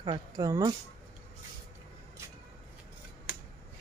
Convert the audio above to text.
Çıkarttığımı.